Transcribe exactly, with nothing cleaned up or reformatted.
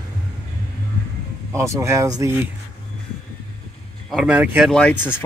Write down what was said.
Also has the automatic headlights as